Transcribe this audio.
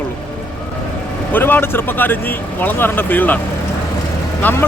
ഉള്ളൂ. ഒരുപാട് ചെറുപ്പക്കാർ ഇനി വളർന്നു വരേണ്ട ഫീൽഡാണ്. നമ്മൾ.